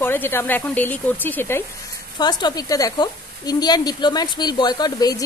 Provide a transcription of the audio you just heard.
পরে যেটা আমরা এখন ডেলি করছি সেটাই। ফার্স্ট টপিকটা দেখো, Indian diplomats will boycott Beijing.